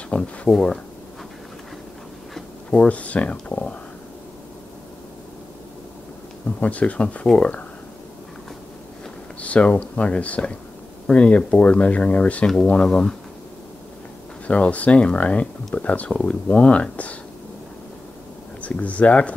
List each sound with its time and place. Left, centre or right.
0.2 s speech: centre
2.7 s speech: left
6.6 s speech: left
9.4 s speech: left
12.7 s speech: centre
14.5 s speech: left
18.6 s speech: left